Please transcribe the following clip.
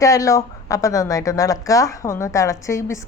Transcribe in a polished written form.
ആയല്ലോ. അപ്പം നന്നായിട്ടൊന്ന് ഇളക്കുക. ഒന്ന് തിളച്ച് ഈ